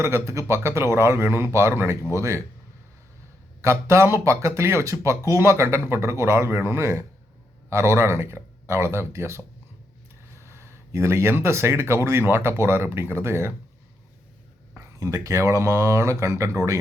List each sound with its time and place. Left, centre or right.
0.0 s speech: right
3.6 s speech: right
14.8 s speech: right